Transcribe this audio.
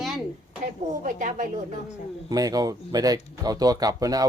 น ให้ปูไปจับใบโลดเนาะ แม่ก็ไม่ได้เอาตัวกลับนะเอา